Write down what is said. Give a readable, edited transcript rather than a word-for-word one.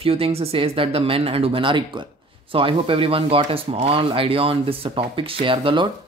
Few things says that the men and women are equal. So I hope everyone got a small idea on this topic, share the load.